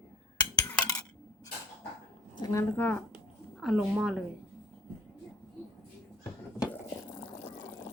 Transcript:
จากนั้นก็เอาลงหม้อเลย